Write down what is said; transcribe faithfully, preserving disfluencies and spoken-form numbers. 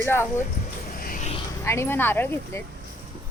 आहोत आणि मग नारळ घेतले.